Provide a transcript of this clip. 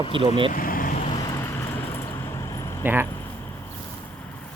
กิโลเมตร นะฮะ